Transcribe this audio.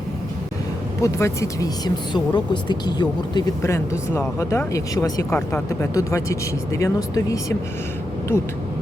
По 28,40 ось такі йогурти від бренду «Злагода». Якщо у вас є карта АТБ, то 26,98. Тут